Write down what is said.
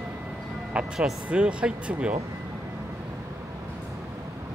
아트라스 화이트고요.